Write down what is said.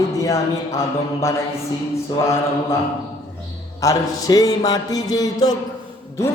দিয়ে আমি আদম বানাইছি। সুবহানাল্লাহ। আর সেই মাটি যেই তো।